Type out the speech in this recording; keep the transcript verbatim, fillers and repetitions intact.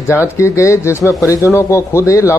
जांच की गई, जिसमें परिजनों को खुद ही।